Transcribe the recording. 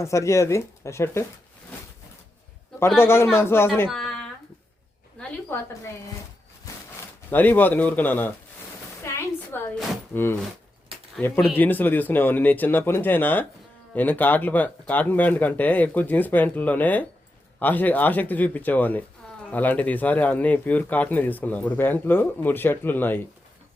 సరి చేయది ఆ షర్ట్ పట్టుకోకాక మా సుహాసిని. నలిగిపోతున్నాయి. నలిగిపోతుంది ఊరుకున్నానా? ప్యాంట్స్ బావి. ఎప్పుడు జీన్స్లు తీసుకునేవాడిని నేను చిన్నప్పటి నుంచి అయినా. నేను కాటన్ ప్యాంట్ కంటే ఎక్కువ జీన్స్ ప్యాంట్లలోనే ఆసక్తి చూపించేవాడిని. అలాంటిది ఈసారి అన్ని ప్యూర్ కాటన్ తీసుకున్నాను. 3 ప్యాంట్లు 3 షర్ట్లు ఉన్నాయి.